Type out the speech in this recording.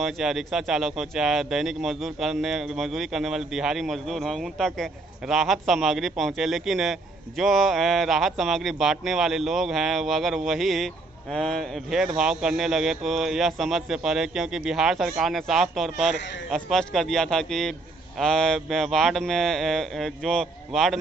चाहे रिक्शा चालक हो, चाहे दैनिक मजदूरी करने वाले दिहाड़ी मजदूर हों, उन तक राहत सामग्री पहुंचे। लेकिन जो राहत सामग्री बांटने वाले लोग हैं वो अगर वही भेदभाव करने लगे तो यह समझ से परे, क्योंकि बिहार सरकार ने साफ तौर पर स्पष्ट कर दिया था कि वार्ड में जो वार्ड।